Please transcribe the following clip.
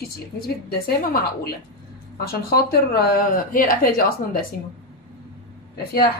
كتير، نسبه دسامه معقولة، عشان خاطر هي الأكلة دي أصلا دسمة، فيها.